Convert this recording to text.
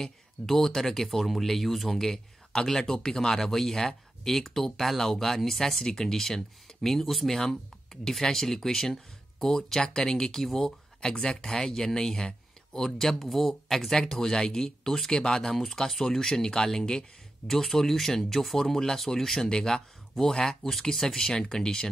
दो तरह के फॉर्मूले यूज होंगे। अगला टॉपिक हमारा वही है। एक तो पहला होगा necessary condition, mean उसमें हम डिफरेंशियल इक्वेशन को चेक करेंगे कि वो एग्जैक्ट है या नहीं है, और जब वो एग्जैक्ट हो जाएगी तो उसके बाद हम उसका सॉल्यूशन निकालेंगे। जो फॉर्मूला सॉल्यूशन देगा वो है उसकी सफिशिएंट कंडीशन।